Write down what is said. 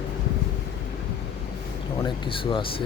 অনেক কিছু আছে।